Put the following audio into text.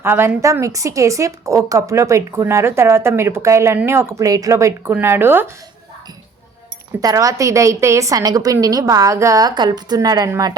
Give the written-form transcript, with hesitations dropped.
అవంతా మిక్సీకేసి ఒక కప్పులో పెట్టుకున్నారు. తర్వాత మిరపకాయలన్నీ ఒక ప్లేట్లో పెట్టుకున్నాడు. తర్వాత ఇదైతే శనగపిండిని బాగా కలుపుతున్నాడు అనమాట.